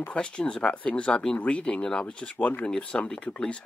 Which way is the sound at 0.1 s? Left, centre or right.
Left.